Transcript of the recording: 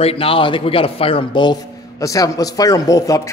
Right now, I think we got to fire them both. Let's fire them both up.